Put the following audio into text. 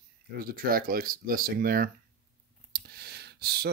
There's the track listing there. So.